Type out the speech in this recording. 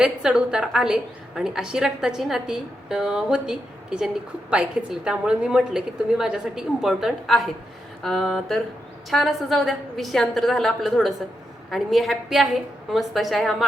बरेच चढ उतार आले आणि अशी रक्ताची नाती होती की ज्यांनी खूप पाय खेचले. त्यामुळे मी म्हटलं की तुम्ही माझ्यासाठी इम्पॉर्टंट आहेत. तर छान असं जाऊ द्या, विषयांतर झालं आपलं थोडंसं आणि मी हॅप्पी आहे मस्त अशा ह्या.